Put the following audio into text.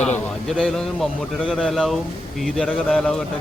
5 dialogue മമ്മൂട്ടിയുടെ ഡയലോഗും ഗീതയുടെ ഡയലോഗും.